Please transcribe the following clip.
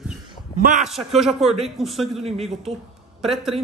Marcha, que eu já acordei com o sangue do inimigo. Eu tô pré-treinado.